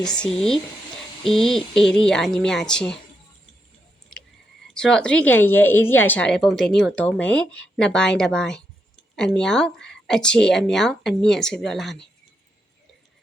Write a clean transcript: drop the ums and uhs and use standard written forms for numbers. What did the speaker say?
C E area ညီမျှခြင်းဆိုတော့တြိဂံရဲ့ area ရှာတဲ့ပုံသေနည်းကိုသုံးမယ်။နှစ်ပိုင်းတစ်ပိုင်းအမြောက်အခြေအမြောက်အမြင့်ဆိုပြီးတော့လာမယ်။